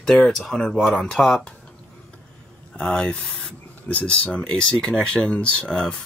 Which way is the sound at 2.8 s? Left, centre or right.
Centre.